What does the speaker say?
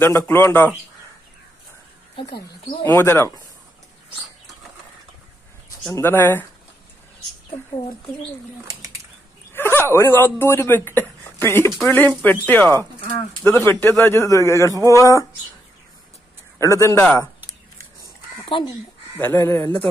ഇതുണ്ടോ? ക്ലൂ ഉണ്ടോ? മോതിരം. എന്താണ്? ഒരു പീപ്പിളിയും പെട്ടിയോ? ഇതെന്താ പെട്ടി? എന്താ ഗൾഫ് പോവാ? എഴുത്തുണ്ടാ? വില വില.